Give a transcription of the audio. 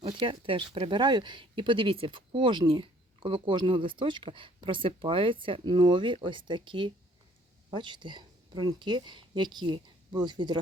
От я теж прибираю. І подивіться, коло кожного листочка просипаються нові ось такі, бачите, бруньки, які будуть відростати.